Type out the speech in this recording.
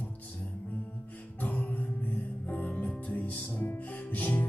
Pod zemí, kolem jen mrtví jsou.